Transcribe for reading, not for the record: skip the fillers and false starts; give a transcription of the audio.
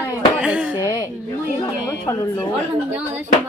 Để xe. Nó cho lù lù.